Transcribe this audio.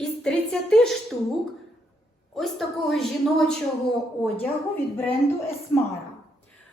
Із 30 штук ось такого жіночого одягу від бренду Esmara.